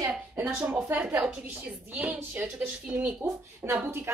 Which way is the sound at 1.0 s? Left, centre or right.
Centre.